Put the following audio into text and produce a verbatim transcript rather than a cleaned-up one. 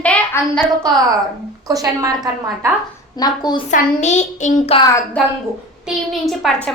అంటే అందరికి ఒక క్వశ్చన్ మార్క్ అనమాట. నాకు సన్నీ ఇంకా గంగు టీం నుంచి పరిచయం.